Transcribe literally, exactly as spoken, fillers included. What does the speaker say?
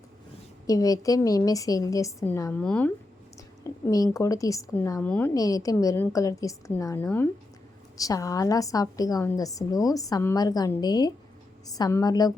ఇవైతే మేమే సేల్ చేస్తున్నాము. మేము కూడా తీసుకున్నాము. నేనైతే మెరూన్ కలర్ తీసుకున్నాను. చాలా సాఫ్ట్గా ఉంది అసలు. సమ్మర్గా అండి, సమ్మర్లో.